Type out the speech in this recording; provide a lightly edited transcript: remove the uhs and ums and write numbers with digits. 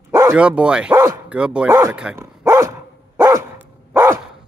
Good boy. Good boy, Mordecai.